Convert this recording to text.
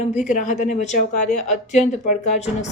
પ્રારંભિક રાહત અને બચાવ કાર્ય અત્યંત પડકારજનક.